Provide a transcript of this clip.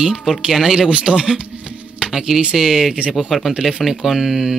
Porque a nadie le gustó. Aquí dice que se puede jugar con teléfono y con.